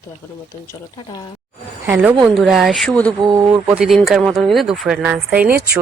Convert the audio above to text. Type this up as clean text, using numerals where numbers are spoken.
তো এখনের মতন চলো, টাটা। হ্যালো বন্ধুরা, শুভ দুপুর। প্রতিদিনকার মতন কিন্তু দুপুরের নাস্তায় নিয়ে।